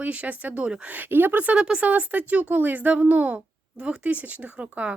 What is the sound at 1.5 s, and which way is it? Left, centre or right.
Speech, centre.